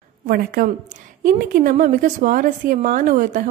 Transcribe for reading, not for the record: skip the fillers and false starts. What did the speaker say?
வணக்கம். இன்னைக்கு நம்ம மிக சுவாரஸ்யமான ஒரு தகவல்.